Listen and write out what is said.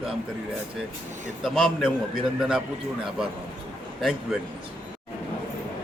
કામ કરી રહ્યા છે. એ તમામને હું અભિનંદન આપું છું અને આભાર માનું છું. Thank you very much.